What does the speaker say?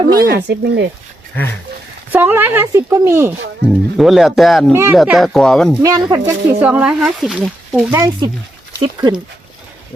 มี 150นึงเด้ 250ก็มี โอ้แล้วแต่ แม่น แล้วแต่ก่อมัน แม่นคนจักสี่250เนี่ยปลูกได้10ขึ้น